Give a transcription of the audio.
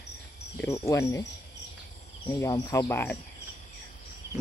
ดูอ้วนดิ ไม่ยอมเข้าบ้าน